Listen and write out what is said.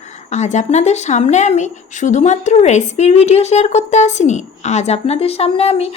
আজ আপনাদের সামনে আমি শুধুমাত্র রেসিপির ভিডিও শেয়ার করতে আসিনি, আজ আপনাদের সামনে আমি